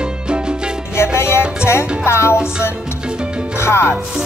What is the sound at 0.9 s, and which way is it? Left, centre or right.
Music, left.